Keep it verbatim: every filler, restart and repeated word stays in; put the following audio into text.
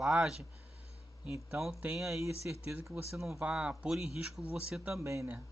Então tenha aí certeza que você não vai pôr em risco você também, né?